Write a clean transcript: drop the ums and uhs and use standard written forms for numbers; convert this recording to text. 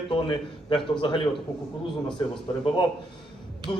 Тони, дехто взагалі отаку кукурузу на силос перебивав. Дуже